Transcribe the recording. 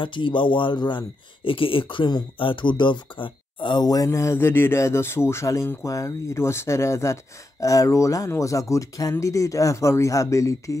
Atiba Waldron, aka Krimu, to Dovecot. When they did the social inquiry, it was said that Roland was a good candidate for rehabilitation.